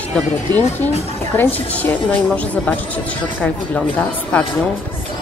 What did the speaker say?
Dobre drinki, pokręcić się, no i może zobaczyć od środka, jak wygląda stadion.